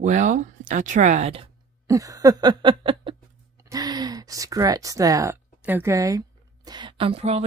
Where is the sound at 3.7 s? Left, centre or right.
Centre.